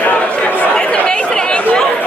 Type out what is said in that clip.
Dit is een betere enkel.